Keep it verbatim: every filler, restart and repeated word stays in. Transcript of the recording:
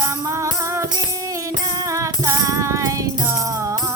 વિના કાંઈ ન.